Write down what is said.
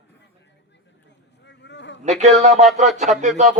निखिलनं मात्र छातीचा.